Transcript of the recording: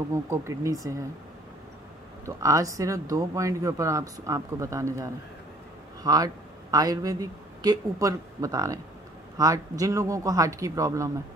लोगों को किडनी से है। तो आज सिर्फ 2 पॉइंट के ऊपर आपको बताने जा रहे हैं। हार्ट आयुर्वेदिक के ऊपर बता रहे हैं। हार्ट, जिन लोगों को हार्ट की प्रॉब्लम है।